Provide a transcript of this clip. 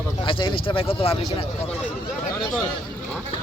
আচ্ছা, ইলিশটা ভাই কত আপনি কিনা?